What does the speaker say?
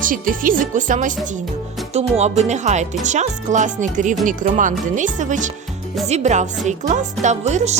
Вчити фізику самостійно. Тому, аби не гаяти час, класний керівник Роман Денисович зібрав свій клас та вирушив.